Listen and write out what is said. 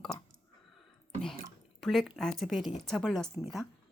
거. 네, 블랙 라즈베리 접을 넣었습니다.